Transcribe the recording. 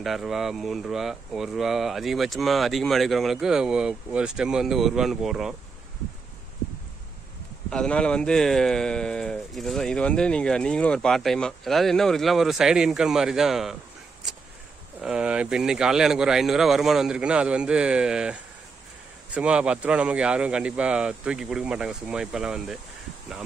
2.5 ரூபா, 3 ரூபா, 1 ரூபா, அதிகபட்சமாக அதிகமாக எடுக்கிறவங்களுக்கு ஒரு ஸ்டெம் வந்து 1 ரூபான்னு போடுறோம். அதனால் வந்து இது வந்து நீங்களும் ஒரு பார்ட் டைமாக, அதாவது என்ன ஒரு இதெல்லாம் ஒரு சைடு இன்கம் மாதிரி தான். இப்போ இன்றைக்கி காலையில் எனக்கு ஒரு 500 ரூவா வருமானம் வந்திருக்குன்னா அது வந்து சும்மா 10 ரூபா நமக்கு யாரும் கண்டிப்பாக தூக்கி கொடுக்க மாட்டாங்க சும்மா. இப்போல்லாம் வந்து.